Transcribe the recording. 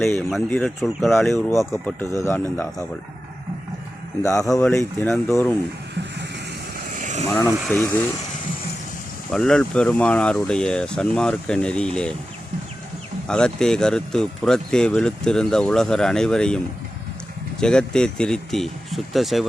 மந்திர சொற்களாலே உருவாக்கப்பட்டது தான் இந்த அகவல். இந்த அகவலை தினந்தோறும் மனனம் செய்து வள்ளல் பெருமானாருடைய சன்மார்க்க நெறியிலே அகத்தே கருத்து புறத்தே வெளுத்திருந்த உலகர் அனைவரையும் ஜெகத்தே திருத்தி சுத்த சைவ.